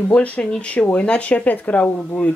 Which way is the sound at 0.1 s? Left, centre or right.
Left.